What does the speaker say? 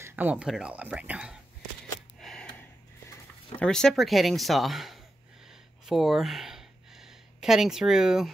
I won't put it all up right now. A reciprocating saw for cutting through.